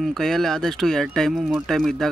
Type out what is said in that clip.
ಕೈಯಲ್ಲಿ ಆದಷ್ಟು 2 time 3 time ಇದ್ದಾಗ.